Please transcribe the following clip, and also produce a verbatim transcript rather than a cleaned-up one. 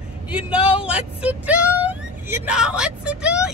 You know what to do. You know what to do.